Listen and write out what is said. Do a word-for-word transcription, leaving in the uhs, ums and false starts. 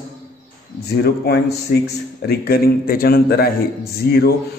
Zero point six recurring. त्याच्यानंतर आहे zero.